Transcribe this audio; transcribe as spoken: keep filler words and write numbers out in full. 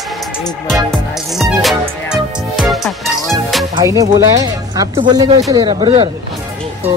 एक महीने का लाइसेंस भी। भाई ने बोला है, आपके बोलने का वैसे ले रहा है ब्रदर तो।